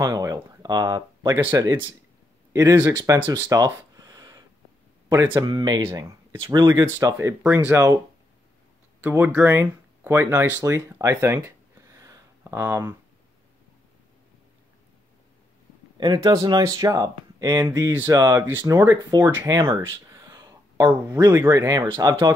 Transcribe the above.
Tung oil. Like I said, it is expensive stuff, but it's amazing. It's really good stuff. It brings out the wood grain quite nicely, I think. And it does a nice job. And these Nordic Forge hammers are really great hammers. I've talked